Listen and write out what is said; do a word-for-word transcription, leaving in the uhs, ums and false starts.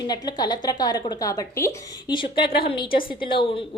కలత్రకారకుడు కాబట్టి ఈ శుక్రగ్రహం నీచ స్థితిలో.